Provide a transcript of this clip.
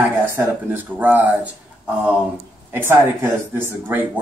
I got set up in this garage. Excited because this is a great